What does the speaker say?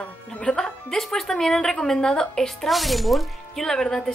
La verdad. Después también han recomendado Strawberry Moon. Yo la verdad